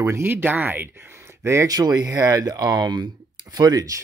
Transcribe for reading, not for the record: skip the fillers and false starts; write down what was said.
When he died, they actually had footage.